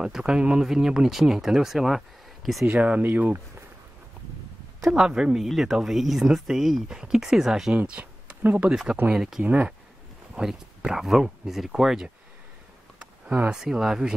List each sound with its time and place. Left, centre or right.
0.0 s speech: centre
2.6 s speech: right
4.8 s speech: centre
7.7 s a sound: right
8.4 s speech: right
8.6 s speech: centre
13.0 s a sound: right
13.5 s speech: centre